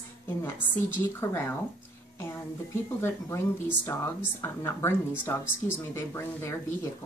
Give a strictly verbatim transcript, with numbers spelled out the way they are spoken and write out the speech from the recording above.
In that C G corral. And the people that bring these dogs, um, not bring these dogs, excuse me, they bring their vehicle.